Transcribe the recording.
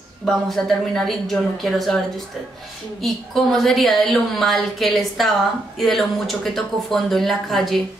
Vamos a terminar y yo no quiero saber de usted. Y cómo sería de lo mal que él estaba y de lo mucho que tocó fondo en la calle.